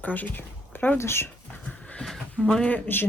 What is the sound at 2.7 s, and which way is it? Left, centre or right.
Speech, left.